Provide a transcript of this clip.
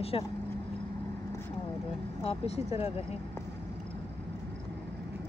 हमेशा, और आप इसी तरह रहें।